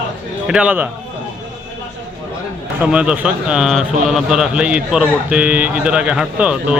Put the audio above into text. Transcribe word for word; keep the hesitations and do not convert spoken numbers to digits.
এটা আলাদা। সময় দর্শক, আহ, শুনলেন আপনারা, আসলে ঈদ পরবর্তী, ঈদের আগে হাট তো তো।